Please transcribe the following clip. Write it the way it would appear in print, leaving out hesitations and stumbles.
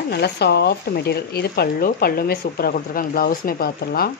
நல்லா soft material. இது பல்லு, பல்லுமே சூப்பராக கொடுத்துருக்காங்க. ப்ளவுஸுமே பார்த்துடலாம்.